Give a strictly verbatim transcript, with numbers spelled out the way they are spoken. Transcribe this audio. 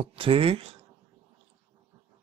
Monter.